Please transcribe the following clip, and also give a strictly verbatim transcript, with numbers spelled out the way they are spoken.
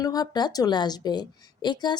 ভাবটা চলে আসবে। এই কাজ।